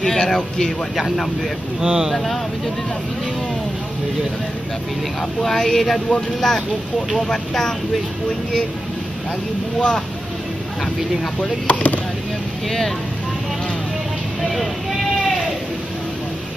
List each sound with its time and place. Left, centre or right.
0.0 s speech: centre
1.8 s speech: centre
5.4 s speech: centre
7.2 s speech: centre
9.8 s speech: left
11.6 s speech: left
14.4 s speech: centre